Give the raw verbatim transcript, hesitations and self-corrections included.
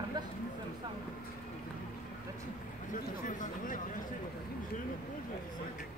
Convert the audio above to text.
Ширину пользуйтесь.